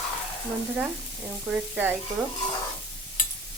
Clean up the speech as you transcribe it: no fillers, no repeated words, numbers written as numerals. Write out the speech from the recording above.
বন্ধুরা, এরকম করে ট্রাই করো।